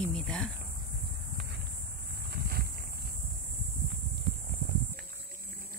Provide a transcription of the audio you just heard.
입니다.